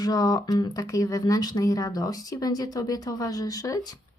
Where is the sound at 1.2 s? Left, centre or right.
Left.